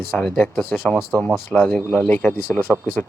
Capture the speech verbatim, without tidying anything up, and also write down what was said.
স্যারে দেখতেছে সমস্ত মশলা যেগুলো লেখা দিছিল সবকিছু।